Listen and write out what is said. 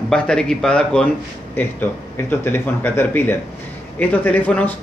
Va a estar equipada con estos teléfonos Caterpillar. Estos teléfonos